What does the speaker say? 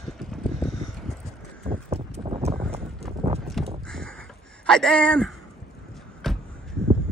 Hi, Dan.